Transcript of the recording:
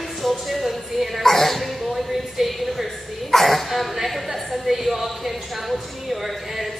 Dolce Lindsay, and I'm attending Bowling Green State University. And I hope that someday you all can travel to New York and